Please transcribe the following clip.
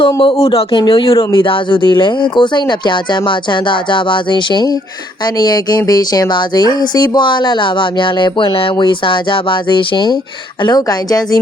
စိုးမိုးဦး ဒေါ်ခင်မျိုးယုတို့မိသားစုသည်လည်း ကိုယ်စိတ်နှစ်ဖြာကျန်းမာချမ်းသာကြပါစေရှင်။ အန္တရာယ်ကင်းဘေးရှင်းပါစေ။ စီးပွားလာဘ်လာဘများလည်း ပွင့်လန်းဝေဆာကြပါစေရှင်။ အလုပ်အကိုင်ကြံစည်